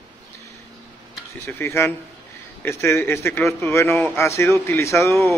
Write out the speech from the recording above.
Si se fijan, este clutch, pues bueno, ha sido utilizado.